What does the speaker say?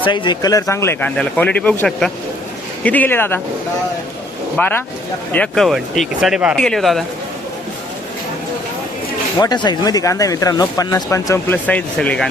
Size आहे, colour चांगला आहे कांद्याला, क्वालिटी बघू शकता. किती गेले दादा? 1251. ठीक आहे, 12.5 गेले हो दादा. मोठ्या साईज मध्ये कांदा आहे मित्रांनो, 50-55 प्लस साईज सगळे कांदे.